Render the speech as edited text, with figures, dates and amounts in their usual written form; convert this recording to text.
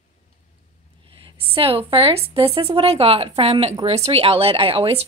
So first, this is what I got from Grocery Outlet. I always